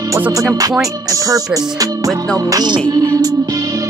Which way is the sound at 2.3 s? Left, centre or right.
Right.